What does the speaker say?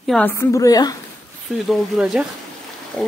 Yasin buraya suyu dolduracak.